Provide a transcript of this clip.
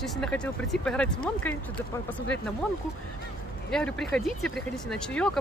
Сильно хотел прийти, поиграть с Монкой, что-то посмотреть на Монку. Я говорю, приходите, приходите на чаек.